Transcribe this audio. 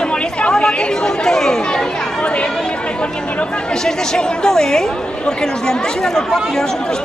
¡Hola, qué bigote! Joder, pues me estoy volviendo loca. Ese es de segundo, ¿eh? Porque los de antes eran opacos y ahora son transparentes.